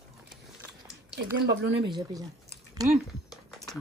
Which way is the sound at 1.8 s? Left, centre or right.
Centre.